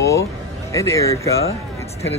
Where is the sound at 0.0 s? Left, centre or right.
Centre.